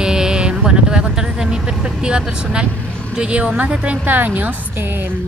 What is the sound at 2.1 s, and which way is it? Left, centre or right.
Speech, centre.